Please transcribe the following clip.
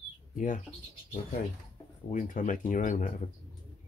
Yeah, okay. We can try making your own out of a.